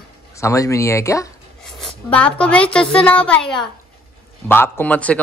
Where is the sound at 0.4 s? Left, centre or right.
Centre.